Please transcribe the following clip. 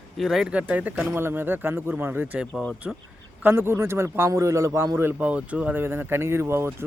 ఈ right cut అయితే కనుమల మీద కందుకూరు మనం రీచ్ అయిపోవచ్చు. కందుకూరు నుంచి మళ్ళీ పామూరు వెళ్ళాలి, పామూరు వెళ్ళిపోవచ్చు. అదేవిధంగా కనిగిరి పోవచ్చు.